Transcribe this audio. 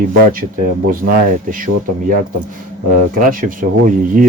бачите або знаєте, що там, як там, краще всього її.